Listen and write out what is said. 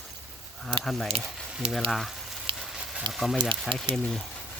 ถ้าท่านไหนมีเวลา แล้วก็ไม่อยากใช้เคมี